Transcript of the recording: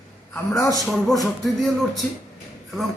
আমরা সর্বশক্তি দিয়ে লড়ছি এবং।